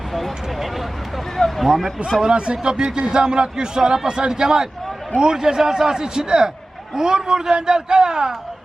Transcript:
Muhammed Mustafa'dan sekto bir kez daha Murat Güçlü. Ara pas Ali Kemal. Uğur ceza sahası içinde. Uğur vurdu Ender Kaya.